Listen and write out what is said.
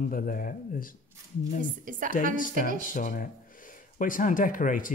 Number there. There's no Is that date stamps on it. Well, it's hand decorated.